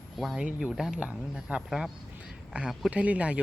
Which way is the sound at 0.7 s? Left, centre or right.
Centre.